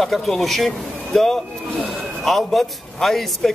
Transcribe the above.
საქართველოში და ალბათ აი.